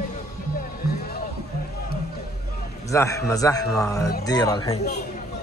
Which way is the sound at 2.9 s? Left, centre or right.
Centre.